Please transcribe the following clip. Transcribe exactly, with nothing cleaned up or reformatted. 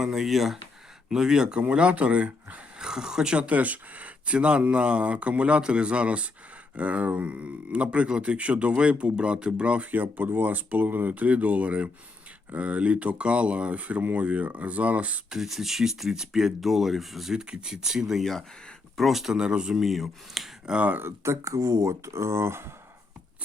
Мене є нові акумулятори, х- хоча теж ціна на акумулятори зараз, е, наприклад, якщо до вейпу брати, брав я по два з половиною-три долари е, LiitoKala фірмові, а зараз тридцять шість тридцять п'ять доларів. Звідки ці ціни, я просто не розумію. Е, так от, е,